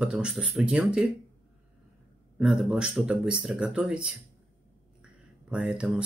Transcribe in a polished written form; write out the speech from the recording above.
Потому что студенты, надо было что-то быстро готовить. Поэтому.